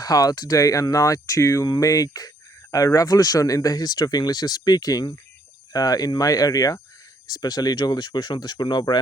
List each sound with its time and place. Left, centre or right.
0.0 s speech: left